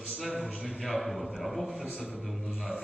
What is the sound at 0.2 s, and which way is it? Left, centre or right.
A man's voice, centre.